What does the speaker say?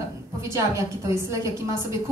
Powiedziałam, jaki to jest lek, jaki ma sobie.